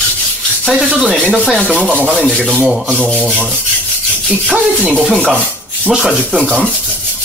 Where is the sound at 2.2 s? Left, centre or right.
Centre.